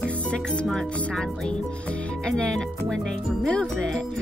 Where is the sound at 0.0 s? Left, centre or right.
Left.